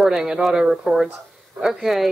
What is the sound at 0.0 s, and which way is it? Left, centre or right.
A woman's voice, centre.